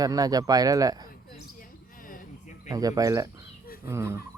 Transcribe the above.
น่าจะไปแล้วแหละ น่าจะไปแล้ว